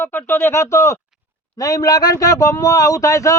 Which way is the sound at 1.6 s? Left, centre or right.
Left.